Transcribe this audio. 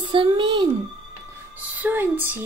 生命，顺其。